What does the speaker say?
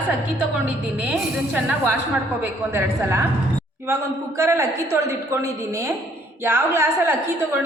ಅಕ್ಕಿ ತೊಗೊಂಡಿದ್ದೀನಿ. ಇದನ್ನು ಚೆನ್ನಾಗಿ ವಾಶ್ ಮಾಡ್ಕೋಬೇಕು ಒಂದೆರಡು ಸಲ. ಇವಾಗ ಒಂದು ಕುಕ್ಕರಲ್ಲಿ ಅಕ್ಕಿ ತೊಳೆದು ಇಟ್ಕೊಂಡಿದ್ದೀನಿ. ಯಾವ ಗ್ಲಾಸಲ್ಲಿ ಅಕ್ಕಿ ತೊಗೊಂಡು.